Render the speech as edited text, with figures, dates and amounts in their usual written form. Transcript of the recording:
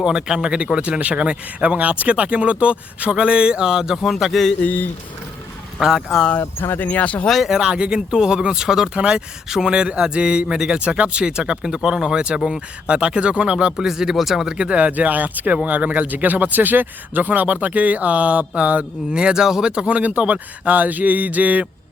অনেক কান্নাকাটি করেছিলেন সেখানে। এবং আজকে তাকে মূলত সকালে যখন তাকে এই থানাতে নিয়ে আসা হয়, এর আগে কিন্তু হবিগঞ্জ সদর থানায় সুমনের যে medical check up, সেই চেক আপ কিন্তু করানো হয়েছে। এবং তাকে যখন আমরা পুলিশ যেটি বলছে আমাদেরকে যে আজকে এবং আগামীকাল জিজ্ঞাসাবাদ শেষে যখন আবার তাকে নিয়ে যাওয়া হবে, তখনও কিন্তু আবার এই যে